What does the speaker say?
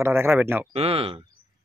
1.5 ఎకరా పెట్టినావు.